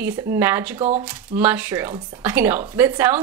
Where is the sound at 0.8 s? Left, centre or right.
Centre.